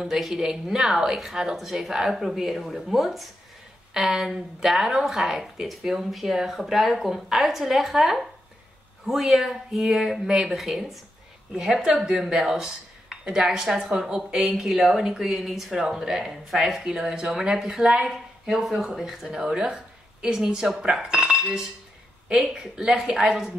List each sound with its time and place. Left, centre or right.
0.0 s a woman's voice: centre
19.3 s speech: centre